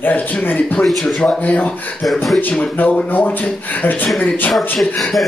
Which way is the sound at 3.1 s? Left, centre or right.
Left.